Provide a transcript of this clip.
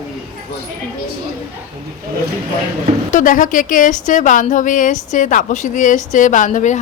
তো দেখা কে কে এসছে, বান্ধবী এসছে, তাপসী দিয়ে এসছে, বান্ধবীর।